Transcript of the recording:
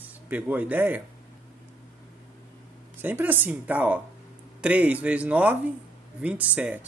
Pegou a ideia? Sempre assim, tá? Ó. 3 vezes 9, 27.